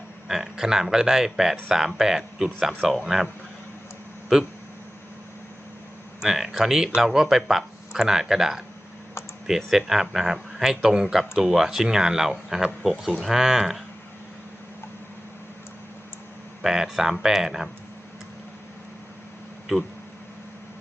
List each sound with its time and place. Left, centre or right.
0.3 s speech: centre
4.3 s speech: centre
6.2 s speech: centre
16.6 s speech: centre